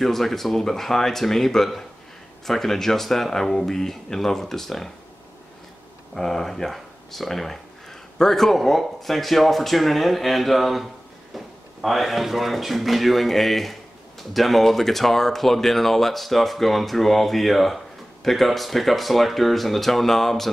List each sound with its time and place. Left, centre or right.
0.0 s speech: centre
6.1 s speech: centre